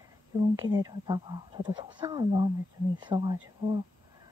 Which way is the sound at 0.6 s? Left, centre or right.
Centre.